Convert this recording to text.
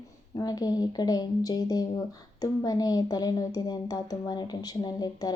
ಹಾಗೆ ಈ ಕಡೆ ಜಯದೇವ್ ತುಂಬಾ ತಲೆ ನೋಯ್ತಿದೆ ಅಂತ ತುಂಬಾ ಟೆನ್ಷನಲ್ಲಿರ್ತಾರೆ.